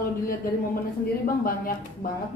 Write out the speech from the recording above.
Kalau dilihat dari momennya sendiri Bang, banyak banget.